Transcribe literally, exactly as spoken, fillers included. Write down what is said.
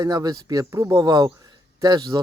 Na wyspie próbował też.